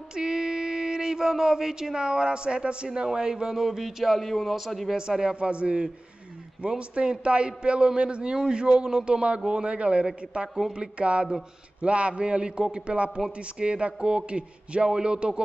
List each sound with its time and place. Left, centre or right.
0.1 s speech: centre
3.5 s a man's voice: centre
4.9 s a man's voice: centre